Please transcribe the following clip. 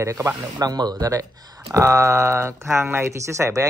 Đấy, các bạn cũng đang mở ra đấy. Hàng này thì chia sẻ với anh.